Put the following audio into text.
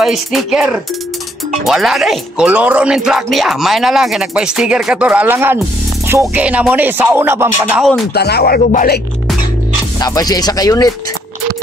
Sticker. Wala na eh. Koloro ng truck niya. May na lang, kaya nagpa-sticker ka to, alangan. Suki na mo ni sa una pang panahon. Tanawar ko balik. Tapos siya isa ka unit.